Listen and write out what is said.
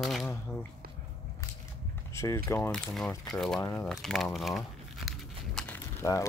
She's going to North Carolina. That's Maminot. That